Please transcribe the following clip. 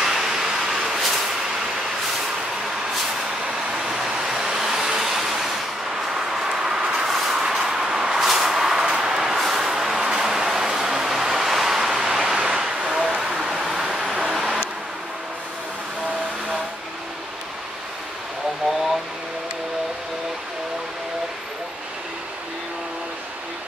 天の音の星印。